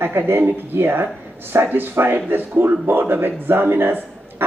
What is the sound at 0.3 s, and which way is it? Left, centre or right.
Speech, right.